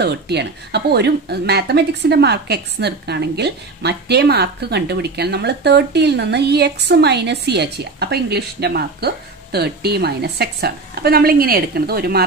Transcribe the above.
30 ആണ്. അപ്പോൾ ഒരു മാത്തമാറ്റിക്സിന്റെ മാർക്ക് എക്സ് എടുക്കുകയാണെങ്കിൽ മറ്റേ മാർക്ക് കണ്ടുപിടിക്കാൻ നമ്മൾ 30-ൽ നിന്ന് ഈ എക്സ് മൈനസ് ചെയ്യുക. അപ്പോൾ ഇംഗ്ലീഷിന്റെ mark 30 minus X ആണ്. അപ്പോൾ നമ്മളിങ്ങനെ എടുക്കുന്നത് ഒരു മാർക്ക്.